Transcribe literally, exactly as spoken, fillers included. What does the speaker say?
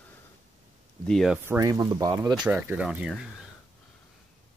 The uh, frame on the bottom of the tractor down here.